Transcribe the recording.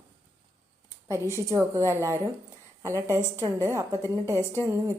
പരീക്ഷിച്ച് നോക്കുക എല്ലാവരും. നല്ല ടേസ്റ്റ് ഉണ്ട്. അപ്പത്തിന്റെ ടേസ്റ്റ് ഒന്നും.